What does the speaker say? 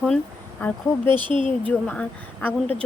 আর খুব বেশি আগুনটা।